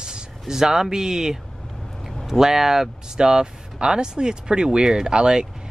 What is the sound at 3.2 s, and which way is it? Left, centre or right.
Speech, right.